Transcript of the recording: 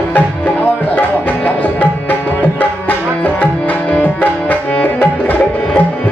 शाबाश बेटा, शाबाश, शाबाश।